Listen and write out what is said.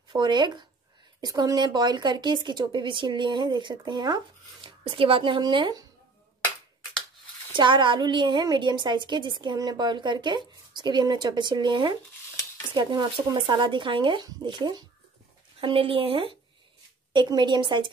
4 egg. इसको हमने boil करके इसके चोपे भी छील लिए हैं, देख सकते हैं आप। उसके बाद में हमने 4 आलू लिए हैं मीडियम साइज़ के, जिसके हमने बॉईल करके उसके भी हमने चोपे छील लिए हैं। उसके बाद में हम आप सबको मसाला दिखाएंगे। देखिए हमने लिए हैं एक मीडियम साइज़।